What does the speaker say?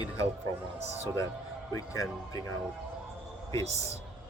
Help from us so that we can bring out peace.